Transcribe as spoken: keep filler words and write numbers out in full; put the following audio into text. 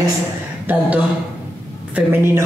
Tanto femeninos.